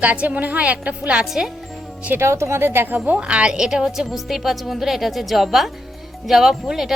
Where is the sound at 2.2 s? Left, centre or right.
Right.